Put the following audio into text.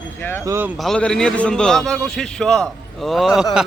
তো ভালো গাড়ি নিয়ে দিচ্ছেন তো? আমার শিষ্য। ও।